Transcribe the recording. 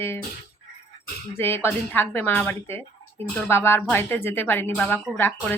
যে কদিন থাকবে মা বাড়িতে, কিন্তু ওর বাবার ভয়তে যেতে পারেনি। বাবা খুব রাগ করে।